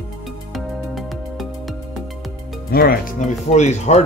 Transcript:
All right, now before these hard